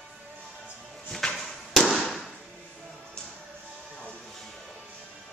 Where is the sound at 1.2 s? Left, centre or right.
Centre.